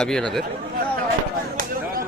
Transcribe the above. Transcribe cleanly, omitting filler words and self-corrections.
গাভী এনাদের।